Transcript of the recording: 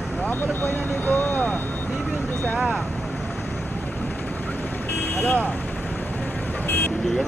లోపలికి పోయినా నీకు టీవీ ఉంది చూసా? హలో.